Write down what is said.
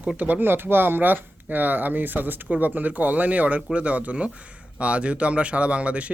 করতে পারবেন, অথবা আমি সাজেস্ট করবো আপনাদেরকে অনলাইনে অর্ডার করে দেওয়ার জন্য। যেহেতু আমরা সারা বাংলাদেশে।